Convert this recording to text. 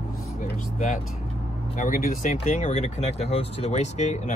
There's that. Now we're gonna do the same thing, and we're gonna connect the hose to the wastegate, and